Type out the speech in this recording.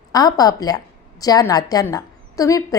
आपापल्या ज्या नात्यांना तुम्ही.